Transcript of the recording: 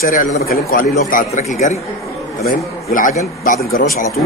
الشارع اللي أنا بكلمكم عليه اللي هو بتاع track الجري، تمام، والعجل بعد الجراج على طول.